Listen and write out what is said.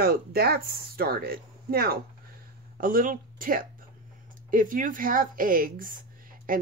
So that's started. Now, a little tip. If you have eggs and